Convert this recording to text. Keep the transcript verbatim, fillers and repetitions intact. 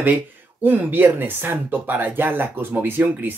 Un Viernes Santo para ya la cosmovisión cristiana.